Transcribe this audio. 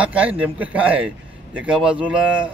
काय नेमकं काय आहे? एका बाजूला.